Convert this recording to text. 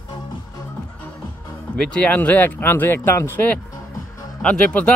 Widzicie, Andrzej jak tańczy? Andrzej, pozdrawiam.